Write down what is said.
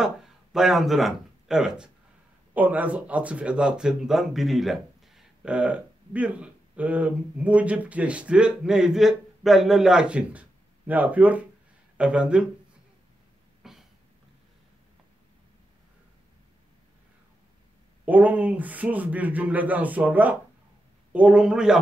Dayandıran. Evet. Onun atıf edatından biriyle. Bir mucip geçti. Neydi? Belle lakin. Ne yapıyor? Efendim? Olumsuz bir cümleden sonra olumlu.